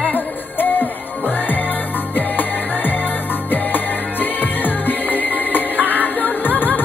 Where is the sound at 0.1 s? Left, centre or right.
Left.